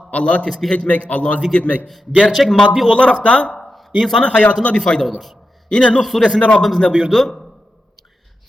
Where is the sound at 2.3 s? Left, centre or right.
Centre.